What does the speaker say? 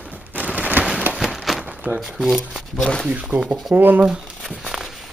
Так, вот, барахлишко упаковано.